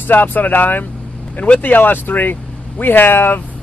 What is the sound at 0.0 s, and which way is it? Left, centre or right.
Speech, left.